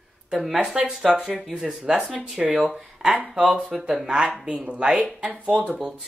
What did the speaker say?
The mesh-like structure uses less material and helps with the mat being light and foldable too.